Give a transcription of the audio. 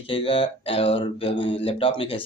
दिखेगा और लैपटॉप में कैसे।